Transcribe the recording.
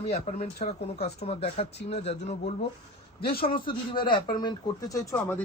আমি অ্যাপয়েন্টমেন্ট ছাড়া কোনো কাস্টমার দেখাচ্ছি না, যার জন্য বলবো যে সমস্ত দিদিভাইরা অ্যাপয়েন্টমেন্ট করতে চাইছো আমাদের।